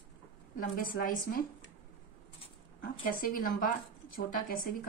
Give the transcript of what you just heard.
लंबे स्लाइस में, आप कैसे भी लंबा छोटा कैसे भी।